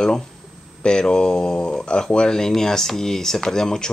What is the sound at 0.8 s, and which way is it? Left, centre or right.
Speech, left.